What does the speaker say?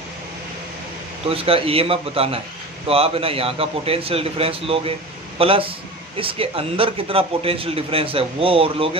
तो इसका ईएमएफ बताना है। तो आप है ना यहाँ का पोटेंशियल डिफरेंस लोगे प्लस इसके अंदर कितना पोटेंशियल डिफरेंस है वो और लोगे।